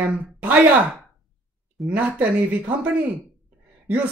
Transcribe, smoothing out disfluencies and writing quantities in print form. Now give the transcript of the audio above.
Empire, not an EV company. You